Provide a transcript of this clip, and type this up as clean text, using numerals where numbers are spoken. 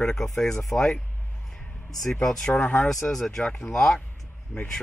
Critical phase of flight. Seatbelt shoulder harnesses eject and lock. Make sure.